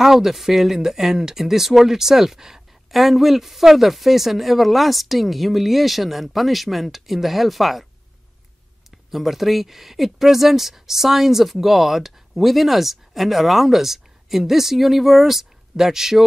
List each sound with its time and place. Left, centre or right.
0.0 s speech: centre
9.1 s speech: centre